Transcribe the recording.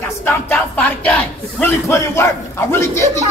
Got stomped out by the game. Really put in work. I really did the.